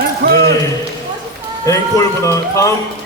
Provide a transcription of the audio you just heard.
네, 앵콜보다 다음.